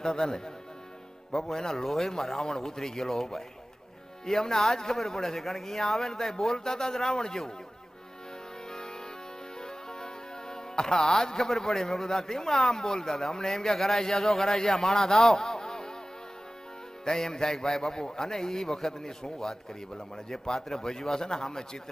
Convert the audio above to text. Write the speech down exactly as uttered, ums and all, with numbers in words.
હતા ને બાપુ, એના લોહીમાં રાવણ ઉતરી ગયેલો હો ભાઈ. એ અમને આજ ખબર પડે છે, કારણ કે અહીંયા આવે ને તો બોલતા હતા જ રાવણ જેવું. આજ ખબર પડે. મેં કીધું તેમાં આમ બોલતા હતા. અમને એમ કે ઘરાય છો, ઘરાય છે, માણા થાવ. ત્યાં એમ થાય કે ભાઈ બાપુ, અને એ વખતની શું વાત કરીએ ભલા મને, જે પાત્ર ભજવા છે ને સામે ચિત્ર.